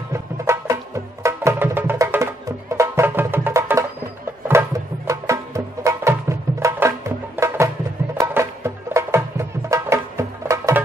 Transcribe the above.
(no speech)